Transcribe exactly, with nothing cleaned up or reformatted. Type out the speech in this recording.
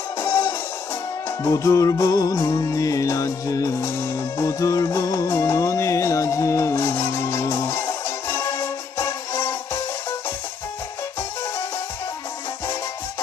Budur bunun ilacı, budur bunun ilacı.